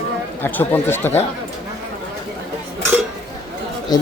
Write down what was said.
850 টাকা।